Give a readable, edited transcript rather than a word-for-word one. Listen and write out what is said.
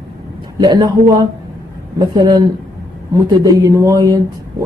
لأنه هو مثلا متدين وايد.